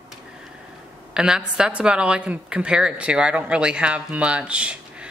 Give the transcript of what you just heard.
And that's about all I can compare it to. I don't really have much.